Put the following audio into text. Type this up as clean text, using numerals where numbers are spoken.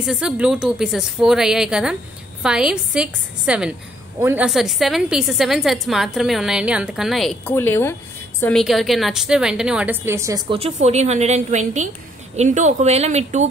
Pieces, blue 2 pieces, 4 అయ్యాయి కదా. 5, 6, 7, sorry, 7 pieces, 7 sets మాత్రమే ఉన్నాయండి, అంతకన్నా ఎక్కువ లేవు. సో మీకు ఎవరికైనా నచ్చితే వెంటనే ఆర్డర్స్ ప్లేస్ చేసుకోవచ్చు. 1420 ఇంటూ ఒకవేళ మీరు 2.